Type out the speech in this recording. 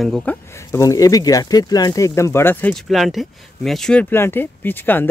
Mango का। एवं ये भी ग्राफ्टेड प्लांट है, एकदम बड़ा साइज प्लांट है, मैच्योर प्लांट है, पीच का अंदर।